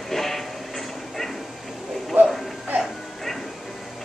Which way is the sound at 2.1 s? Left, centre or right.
Right.